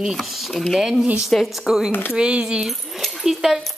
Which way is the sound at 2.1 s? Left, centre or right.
Centre.